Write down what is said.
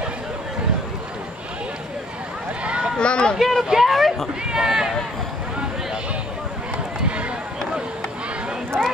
Mama. Get him, Gary!